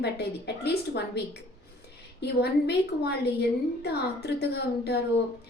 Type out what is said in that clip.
పట్టేది, at least 1 week. ఈ 1 week వాళ్ళు ఎంత ఆతృతగా ఉంటారో.